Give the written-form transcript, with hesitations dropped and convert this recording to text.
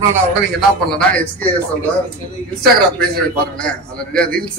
கூட நீங்க என்ன பண்ணலாம்னா SKS ஓட இன்ஸ்டாகிராம் பேஜ் பாருங்களேன், அதுல நிறைய ரீல்ஸ்.